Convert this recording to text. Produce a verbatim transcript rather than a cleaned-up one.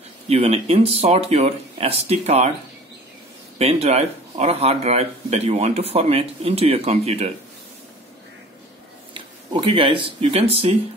You're gonna insert your S D card, pen drive or a hard drive that you want to format into your computer. Okay guys, you can see